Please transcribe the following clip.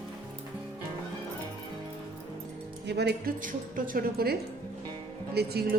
এবার একটু ছোট্ট ছোট করে লেচিগুলো।